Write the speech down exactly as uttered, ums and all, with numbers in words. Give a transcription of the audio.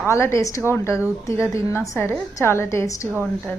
చాలా టేస్ట్గా ఉంటుంది. ఉత్తిగా తిన్నా సరే చాలా టేస్టీగా ఉంటుంది.